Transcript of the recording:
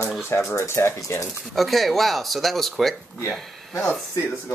And just have her attack again. Okay, wow, so that was quick. Yeah. Now let's see, this is